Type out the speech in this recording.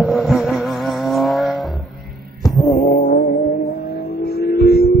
(no speech)